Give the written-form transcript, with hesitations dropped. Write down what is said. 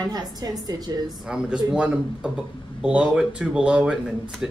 Has 10 stitches. I'm just one below it, two below it, and then stitch.